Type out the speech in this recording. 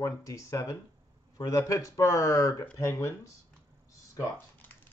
27 for the Pittsburgh Penguins, Scott.